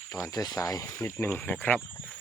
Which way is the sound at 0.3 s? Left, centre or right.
Left.